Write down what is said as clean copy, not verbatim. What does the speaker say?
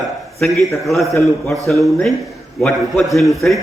సంగీత కళాశాలలు, పాఠశాలలు ఉన్నాయి. వాటి ఉపాధ్యాయులు.